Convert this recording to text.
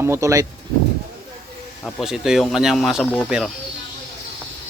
Motolite. Tapos ito yung kanyang mga subwoofer.